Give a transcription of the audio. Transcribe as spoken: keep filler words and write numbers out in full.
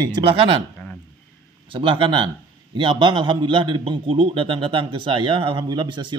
Sebelah kanan. Kanan. Sebelah kanan. Ini abang alhamdulillah dari Bengkulu datang-datang ke saya, alhamdulillah bisa.